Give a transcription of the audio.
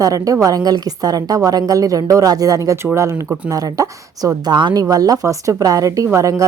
వరంగల్కి ఇస్తారంట. వరంగల్ని రెండో రాజధానిగా చూడాలనుకుంటున్నారంట. సో దానివల్ల ఫస్ట్ ప్రయారిటీ వరంగల్.